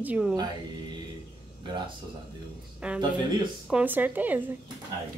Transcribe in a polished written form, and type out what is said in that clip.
Aí, graças a Deus. Amém. Tá feliz? Com certeza. Aí.